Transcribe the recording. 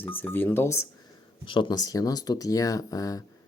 Дивіться, Windows. Що тут у нас є? У нас тут є.